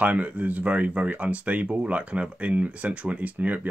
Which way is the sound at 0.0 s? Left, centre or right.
Right.